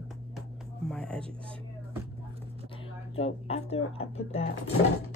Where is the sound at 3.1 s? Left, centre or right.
Centre.